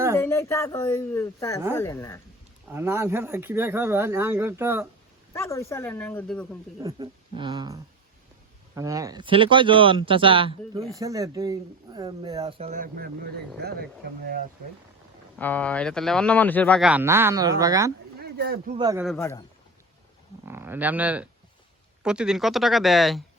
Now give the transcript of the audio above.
নেই তা কই তা চলে না। না, কি করবেন আঙ্গুর তো। তা কই চলে না, আঙ্গুর দিব কোন থেকে? ও, মানে ছেলে কয়জন চাচা? দুই ছেলে, দুই মেয়ে আসলে এক মেয়ে মরে গেছে আর একটা মেয়ে আছে। ও, এটা তাহলে অন্য মানুষের বাগান না আনারস বাগান? এই যে ফুবাগানের বাগান। ও, এটা আপনার প্রতিদিন কত টাকা দেয়?